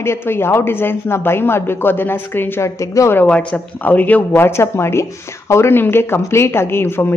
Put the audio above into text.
ಅಥವಾ ಯಾವ ಡಿಸೈನ್ಸ್ನ ಬೈ ಮಾಡಬೇಕು ಅದನ್ನು ಸ್ಕ್ರೀನ್ಶಾಟ್ ತೆಗೆದು ಅವರಿಗೆ ವಾಟ್ಸಪ್ ಮಾಡಿ, ಅವರು ನಿಮಗೆ ಕಂಪ್ಲೀಟಾಗಿ ಇನ್ಫಾರ್ಮೇಷನ್.